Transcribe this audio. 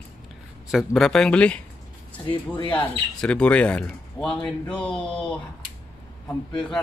Berapa yang beli? 1.000 real. 1.000 real. Uang Indo hampir.